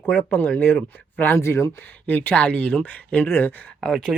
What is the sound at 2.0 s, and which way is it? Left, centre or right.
Speech, left.